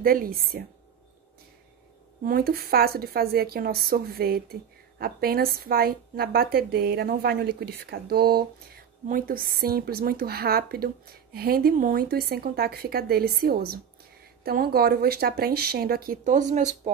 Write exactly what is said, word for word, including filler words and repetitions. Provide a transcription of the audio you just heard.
Delícia! Muito fácil de fazer aqui o nosso sorvete. Apenas vai na batedeira, não vai no liquidificador. Muito simples, muito rápido, rende muito e sem contar que fica delicioso. Então, agora eu vou estar preenchendo aqui todos os meus potes.